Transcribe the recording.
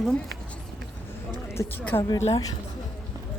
Buradaki kabirler.